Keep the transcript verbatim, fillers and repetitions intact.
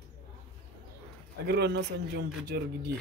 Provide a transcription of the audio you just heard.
A ke re wena o santse o mpotse gore ke die.